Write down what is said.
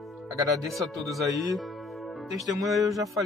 Agradeço a todos aí. Testemunho eu já falei.